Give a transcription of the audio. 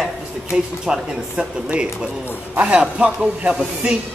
Just in case you try to intercept the leg. But I have Paco have a seat.